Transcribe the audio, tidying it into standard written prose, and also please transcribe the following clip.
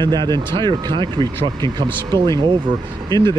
And that entire concrete truck can come spilling over into